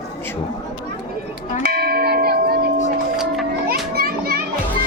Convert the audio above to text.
છું.